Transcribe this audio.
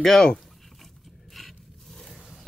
Go.